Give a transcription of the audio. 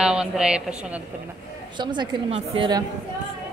A Andréia apaixonada por animais. Estamos aqui numa feira.